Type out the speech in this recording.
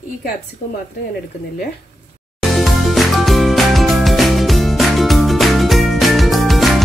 ഈ ക്യാപ്സിക്കം മാത്രം ഞാൻ എടുക്കുന്നില്ലേ.